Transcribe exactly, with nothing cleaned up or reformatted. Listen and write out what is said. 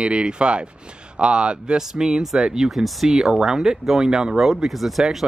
eight eighty-five. Uh, this means that you can see around it going down the road because it's actually